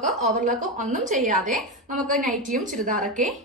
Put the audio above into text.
ഓവർലോക്കോ ഒന്നും ചെയ്യാതെ നമുക്ക് നൈറ്റിയും ചുരിദാറൊക്കെ.